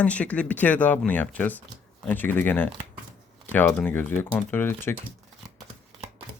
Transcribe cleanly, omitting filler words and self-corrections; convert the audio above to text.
Aynı şekilde bir kere daha bunu yapacağız. Aynı şekilde gene kağıdını gözüyle kontrol edecek.